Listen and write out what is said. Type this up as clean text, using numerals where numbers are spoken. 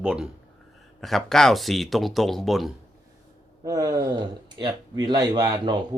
บน นะครับ 94 ตรงๆบน แอดวิไลว่าน้องผู้